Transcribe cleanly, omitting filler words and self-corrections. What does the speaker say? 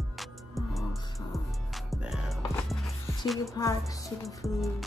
Oh, fuck. Damn. Chicken pox, chicken flu.